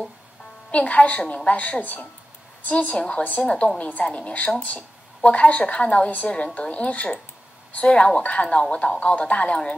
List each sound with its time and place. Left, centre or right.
0.7 s a woman's voice: left